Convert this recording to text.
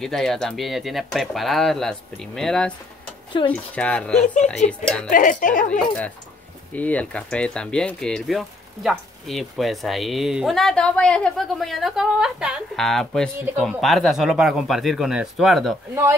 Ya también ya tiene preparadas las primeras chicharras. Ahí están las chicharritas. Y el café también que hirvió. Ya. Y pues ahí. Una dos voy a hacer, pues como yo no como bastante. Ah, pues comparta, solo para compartir con el Estuardo. No,